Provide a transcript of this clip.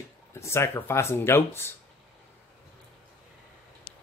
And sacrificing goats.